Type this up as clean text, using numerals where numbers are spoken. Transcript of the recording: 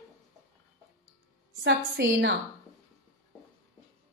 Saxena.